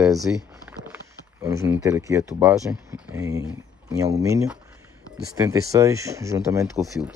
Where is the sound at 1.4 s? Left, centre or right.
Centre.